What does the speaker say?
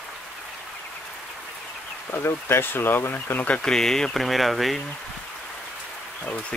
Fazer o teste logo, né? Que eu nunca criei, a primeira vez, né? Pra você.